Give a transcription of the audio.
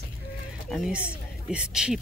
And it's cheap.